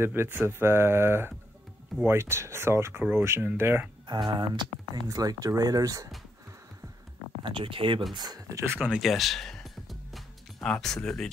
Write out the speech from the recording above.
The bits of white salt corrosion in there, and things like derailleurs and your cables, they're just going to get absolutely